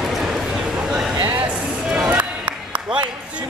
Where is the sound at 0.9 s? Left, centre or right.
Centre.